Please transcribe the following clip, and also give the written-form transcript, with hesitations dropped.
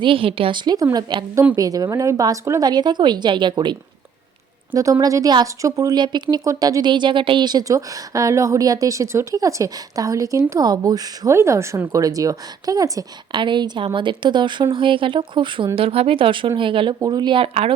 দিয়ে হেঁটে আসলেই তোমরা একদম পেয়ে যাবে, মানে ওই বাসগুলো দাঁড়িয়ে থাকে ওই জায়গা করেই। তো তোমরা যদি আসছো পুরুলিয়া পিকনিক করতে, আর যদি এই জায়গাটায় এসেছো, লহরিয়াতে এসেছো, ঠিক আছে, তাহলে কিন্তু অবশ্যই দর্শন করে যেও, ঠিক আছে। আর এই যে আমাদের তো দর্শন হয়ে গেল, খুব সুন্দরভাবেই দর্শন হয়ে গেল। পুরুলিয়ার আরও।